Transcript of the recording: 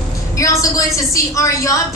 You're also going to see our yacht.